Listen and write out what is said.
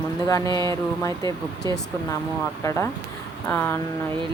ముందుగానే రూమ్ అయితే బుక్ చేసుకున్నాము అక్కడ.